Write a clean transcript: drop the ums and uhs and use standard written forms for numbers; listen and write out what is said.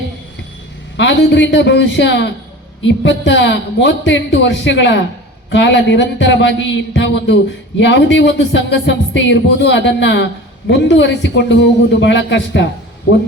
ಆದುದರಿಂದ ಬಹುಶಃ 38 ವರ್ಷಗಳ ಕಾಲ ನಿರಂತರವಾಗಿ ಇಂಥ ಒಂದು ಯಾವುದೇ ಒಂದು ಸಂಘ ಸಂಸ್ಥೆ ಇರ್ಬೋದು, ಅದನ್ನ ಮುಂದುವರಿಸಿಕೊಂಡು ಹೋಗುವುದು ಬಹಳ ಕಷ್ಟ. ಒಂದು.